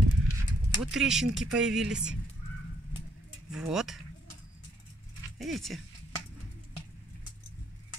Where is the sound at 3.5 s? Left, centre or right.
Centre.